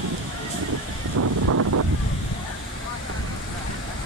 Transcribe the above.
(no speech)